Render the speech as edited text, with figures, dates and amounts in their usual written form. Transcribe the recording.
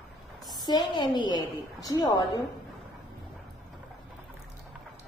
100 ml de óleo.